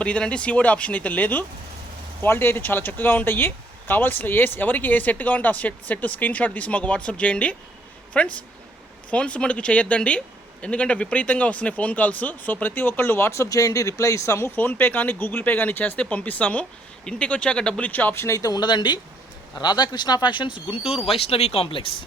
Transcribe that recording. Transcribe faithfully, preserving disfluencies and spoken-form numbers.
ఇదేనండి. COD option అయితే లేదు. క్వాలిటీ అయితే చాలా చక్కగా ఉంటాయి. కావాల్సిన ఏ ఎవరికి ఏ సెట్ కావాలంటే ఆ set set screen shot తీసి మాకు వాట్సాప్ చేయండి. ఫ్రెండ్స్, ఫోన్స్ మనకు చేయొద్దండి, ఎందుకంటే విపరీతంగా వస్తున్నాయి phone calls. So ప్రతి ఒక్కళ్ళు వాట్సాప్ చేయండి, రిప్లై ఇస్తాము. ఫోన్పే కానీ గూగుల్ పే కానీ చేస్తే పంపిస్తాము. ఇంటికి వచ్చాక డబ్బులు ఇచ్చే ఆప్షన్ అయితే ఉండదండి. Radhakrishna fashions, Guntur, Vaishnavi complex.